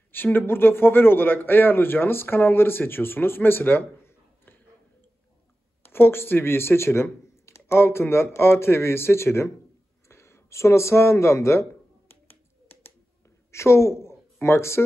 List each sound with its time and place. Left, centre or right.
0.1 s speech: left
5.8 s speech: left
12.1 s finger snapping: left
13.5 s a woman's voice: left